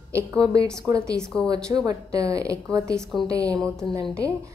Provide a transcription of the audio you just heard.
ఎక్కువ బీడ్స్ కూడా తీసుకోవచ్చు, బట్ ఎక్కువ తీసుకుంటే ఏమవుతుందంటే